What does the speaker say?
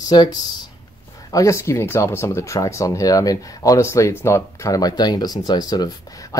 I'll just give you an example of some of the tracks on here. I mean, honestly, it's not kind of my thing, but since I